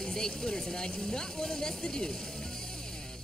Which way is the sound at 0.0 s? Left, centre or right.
Left.